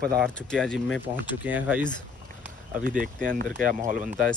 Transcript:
पधार चुके हैं, जिम में पहुंच चुके हैं गाइस। अभी देखते हैं अंदर क्या माहौल बनता है।